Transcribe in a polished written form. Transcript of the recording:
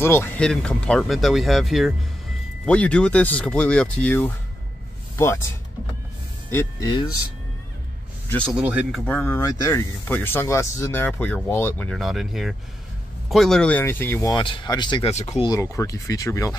Little hidden compartment that we have here. What you do with this is completely up to you, but it is just a little hidden compartment right there. You can put your sunglasses in there, put your wallet when you're not in here. Quite literally anything you want. I just think that's a cool little quirky feature. We don't